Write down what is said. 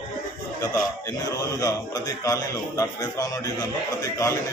గత 8 రోజులుగా ప్రతి కాలనీలో డాక్టర్ ఎస్ రామన్ డివిజన్లో ప్రతి కాలనీ.